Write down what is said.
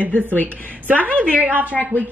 This week. So I had a very off track week.